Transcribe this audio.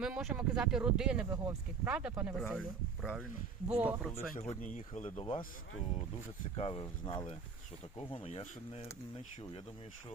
Ми можемо казати родини Виговських, правда, пане Василю? Правильно, правильно. Бо Коли сьогодні їхали до вас, то дуже цікаве знали, що такого, але я ще не чув. Я думаю, що